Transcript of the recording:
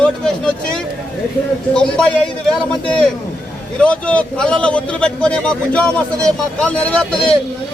Notification వచ్చి 95,000 మంది ఈరోజు కళ్ళల్లో ఒత్తులు పెట్టుకొని మాకు ఉద్యోగం వస్తుంది, మా కళ నెరవేరుతుంది.